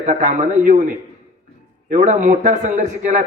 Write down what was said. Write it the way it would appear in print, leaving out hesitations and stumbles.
कामानं येऊ नये. एवढा मोठा संघर्ष केला.